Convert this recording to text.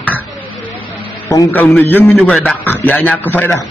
Ponkal mu ne yëngu ñu koy dàq, yaa ñàkk fayda.